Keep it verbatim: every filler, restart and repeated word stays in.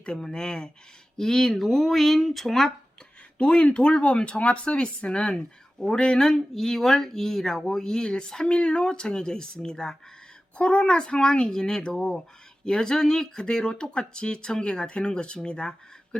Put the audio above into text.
때문에 이 노인 종합 노인 돌봄 종합 서비스는 올해는 이월 이일하고 이일 삼일로 정해져 있습니다. 코로나 상황이긴 해도 여전히 그대로 똑같이 전개가 되는 것입니다.